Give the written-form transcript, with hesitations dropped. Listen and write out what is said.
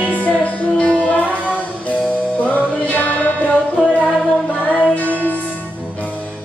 Tua, quando já não procurava mais.